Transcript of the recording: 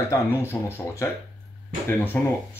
Realtà non sono social, cioè non sono.